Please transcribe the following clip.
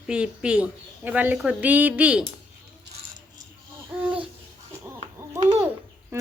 P P. এবার লেখো দিদি। বুনু।